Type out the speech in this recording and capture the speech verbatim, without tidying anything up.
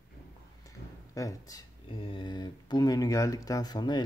Evet, e, bu menü geldikten sonra.